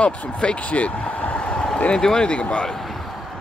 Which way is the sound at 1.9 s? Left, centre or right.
Centre.